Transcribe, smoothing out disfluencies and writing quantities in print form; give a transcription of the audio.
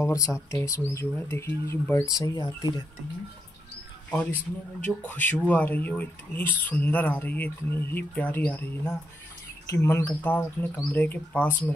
Flowers आते हैं इसमें जो है। देखिए ये जो बर्ड्स हैं ये आती रहती हैं और इसमें जो खुशबू आ रही है वो इतनी सुंदर आ रही है, इतनी ही प्यारी आ रही है ना कि मन करता है अपने कमरे के पास में।